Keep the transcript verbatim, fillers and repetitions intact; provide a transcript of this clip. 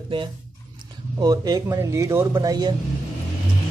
सकते हैं। और एक मैंने लीड और बनाई है।